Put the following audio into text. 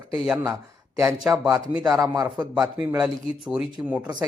यांना त्यांच्या बातमीदारामार्फत बातमी मिळाली की चोरीची मोटरसायकल.